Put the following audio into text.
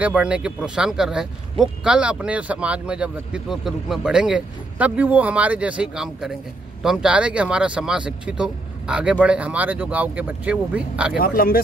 बढ़ने के प्रोत्साहन कर रहे हैं, वो कल अपने समाज में जब व्यक्तित्व के रूप में बढ़ेंगे तब भी वो हमारे जैसे ही काम करेंगे। तो हम चाह रहे हैं कि हमारा समाज शिक्षित हो, आगे बढ़े, हमारे जो गांव के बच्चे वो भी आगे बढ़े। लंबे।